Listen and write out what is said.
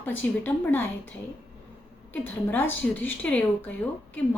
પછી વિટંબણા એ થઈ કે ધર્મરાજ યુધિષ્ઠિરે એવું કહ્યું કે